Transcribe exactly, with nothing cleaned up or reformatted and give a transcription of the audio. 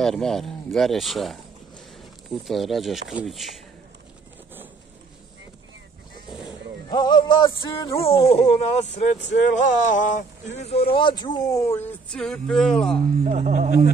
Mar, Gareša, Putalj, Rađaš, Krvić. A Vlasilju nasred sela, izorađu iz cipela.